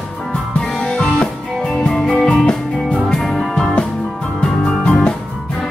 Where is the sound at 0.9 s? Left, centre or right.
Centre.